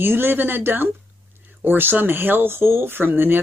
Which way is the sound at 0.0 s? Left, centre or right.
Right.